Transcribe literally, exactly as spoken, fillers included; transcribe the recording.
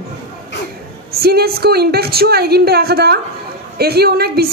Zinezko inbertsioa egin behar da, herri honek bizi.